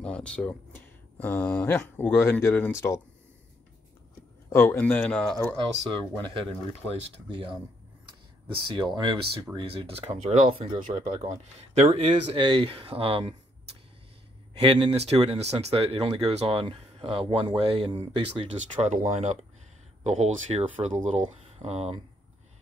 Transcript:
So yeah, we'll go ahead and get it installed. Oh, and then I also went ahead and replaced the seal. I mean, it was super easy. It just comes right off and goes right back on. There is a handiness to it in the sense that it only goes on one way, and basically just try to line up the holes here for the little